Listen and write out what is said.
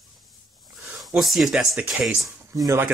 We'll see if that's the case. You know, like I